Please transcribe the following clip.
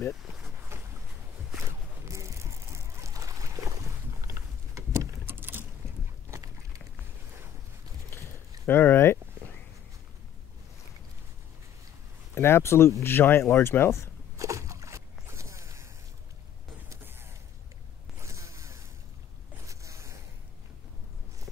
Bit. All right. An absolute giant largemouth.